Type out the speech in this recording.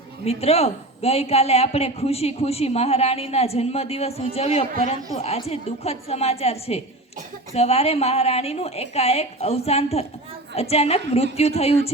મિત્રો, ગઈકાલે આપણે ખુશી ખુશી મહારાણીના જન્મદિવસ ઉજવ્યો, પરંતુ આજે દુઃખદ સમાચાર છે. સવારે મહારાણીનું એકાએક અવસાન, અચાનક મૃત્યુ થયું છે.